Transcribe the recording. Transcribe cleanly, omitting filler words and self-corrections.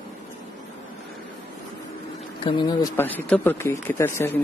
Camino despacito porque qué tal si alguien